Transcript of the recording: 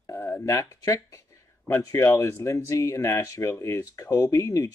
Naktrick. Montreal is Lindsay. And Nashville is Kobe. New